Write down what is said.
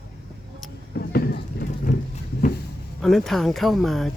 อันนั้นทางเข้ามา